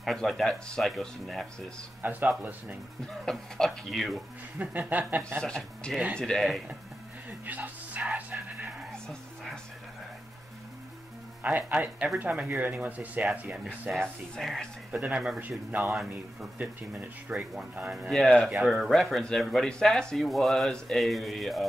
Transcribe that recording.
How'd you like that psychosynapsis? I stopped listening. Fuck you. You're such a dick today. You're so sassy today. So sassy today. I every time I hear anyone say sassy, I miss sassy. Sassy. But then I remember she would gnaw on me for 15 minutes straight one time. And yeah, for reference, everybody, Sassy was a